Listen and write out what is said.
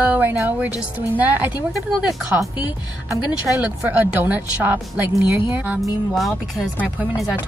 So right now we're just doing that. I think we're gonna go get coffee. I'm gonna try to look for a donut shop like near here. Meanwhile, because my appointment is at